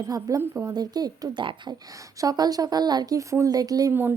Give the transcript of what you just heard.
ভাবলাম তোমাদেরকে একটু দেখাই। সকাল সকাল আর কি ফুল দেখলেই মন।